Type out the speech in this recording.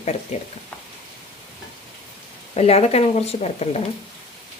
പരത്തിയെടുക്കാം. വല്ലാതെ കനം കുറച്ച് പരത്തണ്ട.